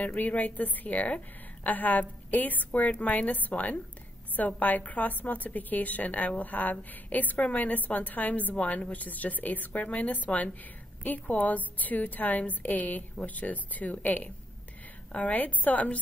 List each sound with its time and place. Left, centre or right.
0.0 s a woman's voice: left